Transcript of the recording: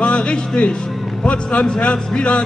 War richtig, Potsdams Herz wieder.